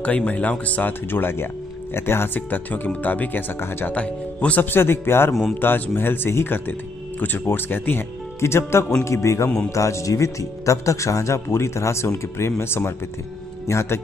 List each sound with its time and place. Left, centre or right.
0.0 s speech: left
3.9 s speech: left
4.6 s speech: left